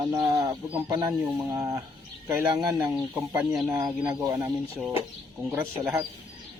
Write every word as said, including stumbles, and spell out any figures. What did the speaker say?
Na pagkampanan yung mga kailangan ng kumpanya na ginagawa namin. So congrats sa lahat.